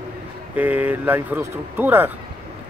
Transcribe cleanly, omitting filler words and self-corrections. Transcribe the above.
La infraestructura.